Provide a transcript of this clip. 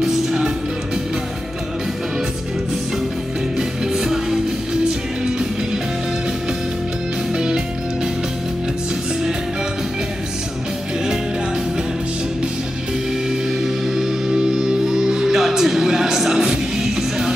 Town looked like a ghost, 'cause something frightened me. And she's never been so good at. Now I do as I please and I